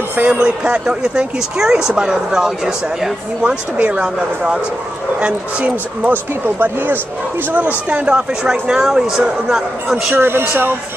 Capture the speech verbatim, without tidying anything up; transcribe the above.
Family pet, don't you think? He's curious about other dogs, Oh, yeah, you said. yeah. He, he wants to be around other dogs and seems most people, but he is he's a little standoffish right now. He's uh, not unsure of himself.